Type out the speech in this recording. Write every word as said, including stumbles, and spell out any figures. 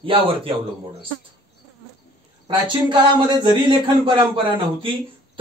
यावरती अवलंबून असतं. प्राचीन काळामध्ये जरी लेखन परंपरा नव्हती.